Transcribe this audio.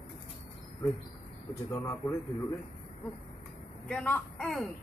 Le, pijetono aku le dulu le. Kena.